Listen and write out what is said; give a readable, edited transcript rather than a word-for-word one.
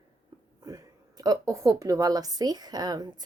охоплювала всіх.